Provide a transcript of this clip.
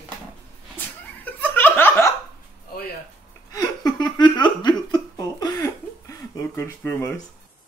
Oh yeah. Beautiful. Oh, kurš pirmais?